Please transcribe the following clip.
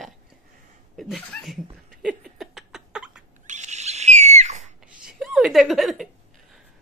ওই দেখো।